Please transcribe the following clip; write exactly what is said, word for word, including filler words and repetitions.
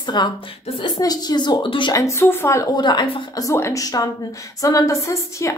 Das ist nicht hier so durch einen Zufall oder einfach so entstanden, sondern das ist hier